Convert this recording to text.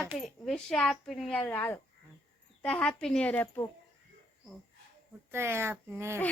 Wish happy new year కాదు, happy new year చెప్పు. ఉత్త happy.